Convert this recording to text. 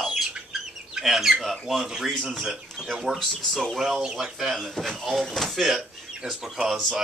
And one of the reasons that it works so well like that and all of them fit is because